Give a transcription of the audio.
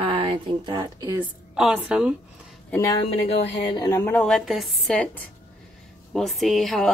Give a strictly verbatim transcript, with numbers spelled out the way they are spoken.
I think that is awesome. And now I'm gonna go ahead and I'm gonna let this sit. We'll see how